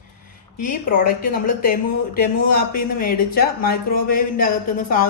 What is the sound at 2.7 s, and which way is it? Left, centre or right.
Speech, left.